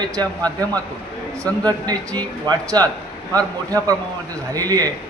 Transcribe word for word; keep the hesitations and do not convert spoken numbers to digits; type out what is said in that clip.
च्या माध्यमातून संघटनेची वाटचाल फार मोठ्या प्रमाणामध्ये झालेली आहे.